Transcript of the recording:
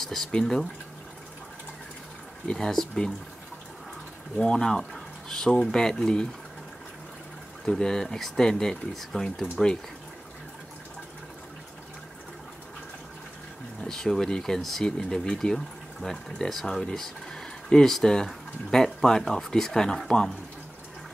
The spindle, it has been worn out so badly to the extent that it's going to break. Not sure whether you can see it in the video, but that's how it is. This is the bad part of this kind of pump.